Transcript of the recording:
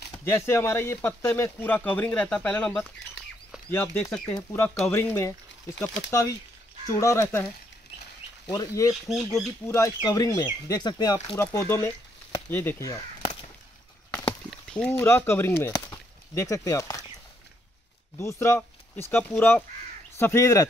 जैसे हमारा ये पत्ते में पूरा कवरिंग रहता है, पहला नंबर ये आप देख सकते हैं पूरा कवरिंग में है, इसका पत्ता भी चौड़ा रहता है और ये फूल गोभी पूरा एक कवरिंग में है, देख सकते हैं आप पूरा पौधों में, ये देखिए आप पूरा कवरिंग में है, देख सकते हैं आप। दूसरा इसका पूरा सफ़ेद रहता है।